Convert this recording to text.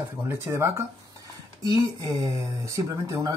Hace con leche de vaca y simplemente una vez.